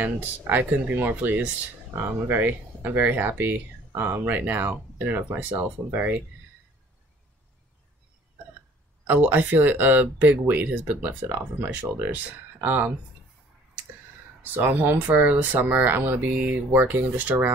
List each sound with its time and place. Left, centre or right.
0.5 s speech: right
9.0 s speech: right
14.4 s speech: right